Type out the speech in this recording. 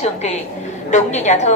Trường Kỳ. Đúng như nhà thơ.